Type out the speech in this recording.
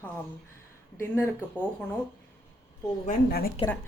டின்னருக்கு போகணும், போவேன்னு நினைக்கிறேன்.